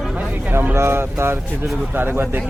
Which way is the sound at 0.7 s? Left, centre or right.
Right.